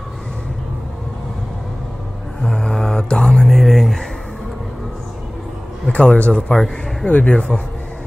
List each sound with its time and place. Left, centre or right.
2.4 s mantra: centre
3.4 s a sound: centre
5.9 s a man's voice: left
6.3 s a man's voice: centre